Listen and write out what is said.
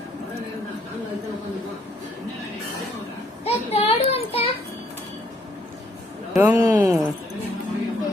Third one.